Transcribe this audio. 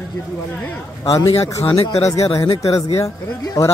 आदमी यहाँ खाने के तरस गया, रहने के तरस गया और।